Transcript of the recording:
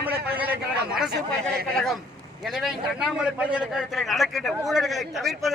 அண்ணாமலை பல்கலைக்கழகம் அரசு பல்கலைக்கழகம். எனவே இந்த அண்ணாமலை பல்கலைக்கழகத்தில் நடக்கின்ற ஊழல்களை தவிர்ப்பதற்கு.